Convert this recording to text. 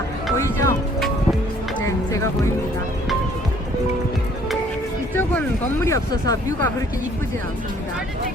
보이죠? 네, 제가 보입니다. 이쪽은 건물이 없어서 view가 그렇게 이쁘진 않습니다.